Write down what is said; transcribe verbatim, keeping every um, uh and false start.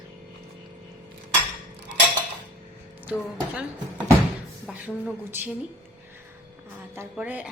তো চল বাসনগুলো গুছিয়ে নিই, আর তারপরে।